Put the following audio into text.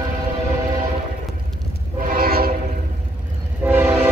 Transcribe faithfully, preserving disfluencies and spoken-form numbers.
(no speech)